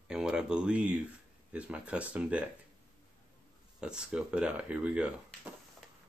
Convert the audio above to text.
And what I believe is my custom deck. Let's scope it out. Here we go.